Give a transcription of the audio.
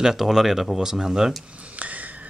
Lätt att hålla reda på vad som händer.